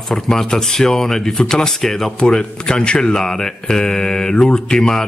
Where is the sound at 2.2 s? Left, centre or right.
Left.